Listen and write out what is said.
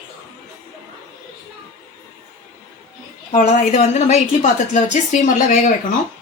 அவ்வளோதான். இதை வந்து நம்ம இட்லி பாத்திரத்தில் வச்சு ஸ்டீமரில் வேக வைக்கணும்.